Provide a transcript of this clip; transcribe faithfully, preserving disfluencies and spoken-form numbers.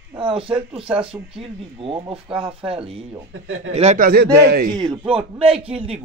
Não, se ele trouxesse um quilo de goma, eu ficava feliz, ó. Ele vai trazer dez. Meio quilo, pronto, meio quilo de